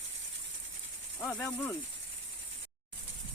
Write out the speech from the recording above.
Ama ben bunun